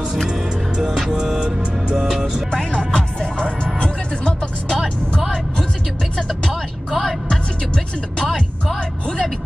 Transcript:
Si te acuerdas. Brain on offset. Who got this motherfucker started? God. Who took your bitch at the party? God. I took your bitch in the party. God. Who that be?